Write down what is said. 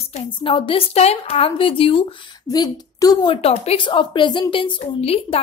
Tense. Now this time I am with you with two more topics of present tense only.